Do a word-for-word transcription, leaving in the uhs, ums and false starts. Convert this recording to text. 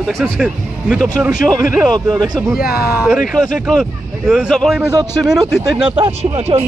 Tak jsem si, mi to přerušilo video, tyjo, tak jsem mu rychle řekl, zavolej mi za tři minuty, teď natáčím na Django.